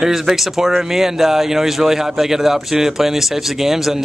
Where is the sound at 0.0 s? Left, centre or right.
Centre.